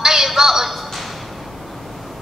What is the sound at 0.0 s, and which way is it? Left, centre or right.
Music, centre.